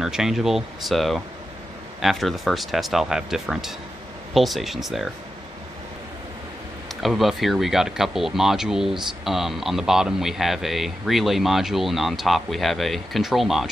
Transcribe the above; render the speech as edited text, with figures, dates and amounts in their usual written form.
Interchangeable, so after the first test I'll have different pulsations there. Up above here we got a couple of modules. On the bottom we have a relay module, and on top we have a control module.